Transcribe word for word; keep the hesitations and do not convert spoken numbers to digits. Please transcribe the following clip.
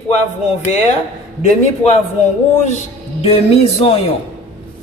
Pwavron vè, demi pwavron wouj, demi zonyon.